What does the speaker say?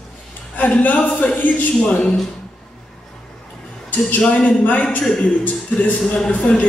I'd love for each one to join in my tribute to this wonderful